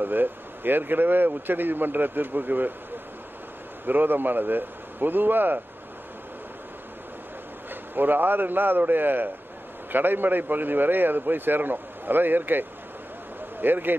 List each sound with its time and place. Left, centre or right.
0.0 s speech: right
3.8 s speech: right
7.9 s a man's voice: right